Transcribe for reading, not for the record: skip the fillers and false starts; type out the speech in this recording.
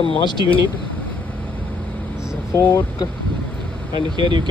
Mast unit, fork, and here you